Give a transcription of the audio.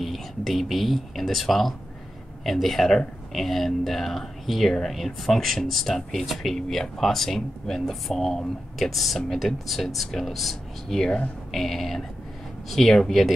phpdb in this file and the header, and here in functions.php we are passing when the form gets submitted, so it goes here, and here we are